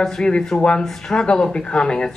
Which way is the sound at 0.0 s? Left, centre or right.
Centre.